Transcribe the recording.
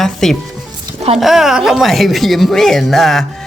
50 พอดี ทำไมพิมพ์ไม่เห็นอ่ะ